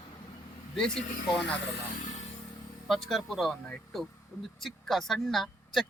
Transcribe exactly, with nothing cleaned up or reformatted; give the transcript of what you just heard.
ದೇಸಿ ತುಪ್ಪವನ್ನಾದ್ರಲ್ಲ ಹಾಕಿ ಪಚ್ಕರ್ಪೂರವನ್ನು ಇಟ್ಟು ಒಂದು ಚಿಕ್ಕ ಸಣ್ಣ ಚಕ್ಕೆ.